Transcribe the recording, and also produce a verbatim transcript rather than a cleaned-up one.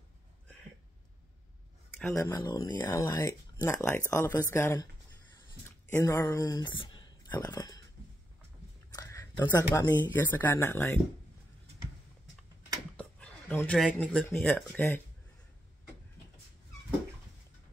I love my little neon light. Not lights. All of us got them in our rooms. I love them. Don't talk about me. Yes, I got not light. Don't drag me. Lift me up, okay?